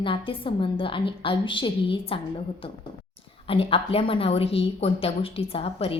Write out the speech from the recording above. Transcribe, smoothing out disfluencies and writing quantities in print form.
नातेसंबंध आणि आयुष्यही चांगलं होतं आणि आपल्या मनावरही कोणत्या गोष्टीचा परिणाम.